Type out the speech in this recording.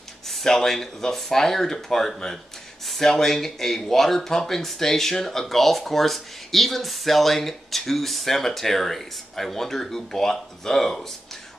Selling the fire department, selling a water pumping station, a golf course, even selling two cemeteries. I wonder who bought those.